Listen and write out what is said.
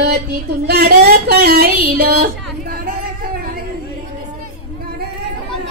तिथून गाड खळाळील.